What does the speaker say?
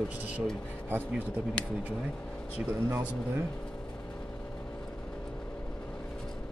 Just to show you how to use the WD-40 Dry. So you've got the nozzle there.